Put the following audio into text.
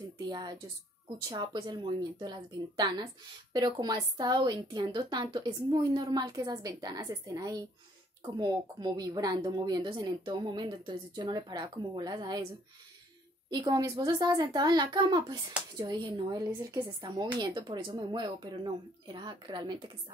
Sentía, yo escuchaba pues el movimiento de las ventanas, pero como ha estado venteando tanto, es muy normal que esas ventanas estén ahí como vibrando, moviéndose en todo momento. Entonces yo no le paraba como bolas a eso. Y como mi esposo estaba sentado en la cama, pues yo dije: no, él es el que se está moviendo, por eso me muevo, pero no, era realmente que estaba